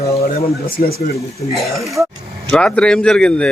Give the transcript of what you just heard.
వాడేమన్నా డ్రెస్సులు వేసుకుని గుర్తుందా? రాత్రి ఏం జరిగింది?